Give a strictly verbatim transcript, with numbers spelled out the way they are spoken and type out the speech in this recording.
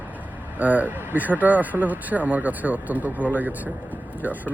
আহ, বিষয়টা আসলে হচ্ছে আমার কাছে অত্যন্ত ভালো লেগেছে যে আসলে।